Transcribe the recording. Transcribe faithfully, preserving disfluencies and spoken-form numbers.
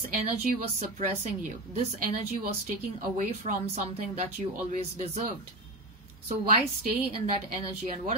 Energy was suppressing you. This energy was taking away from something that you always deserved. So why stay in that energy? And what